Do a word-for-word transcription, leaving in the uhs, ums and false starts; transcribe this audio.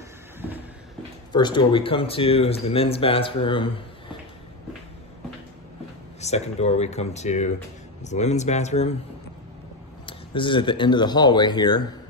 First door we come to is the men's bathroom. Second door we come to is the women's bathroom. This is at the end of the hallway here.